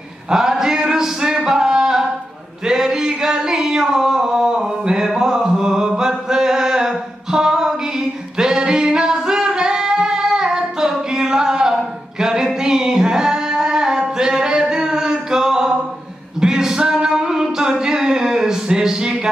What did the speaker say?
आज रुसवा तेरी गलियों में मोहब्बत होगी, तेरी नजरें तो गिला करती हैं, तेरे दिल को भी सनम तुझसे शिकायत।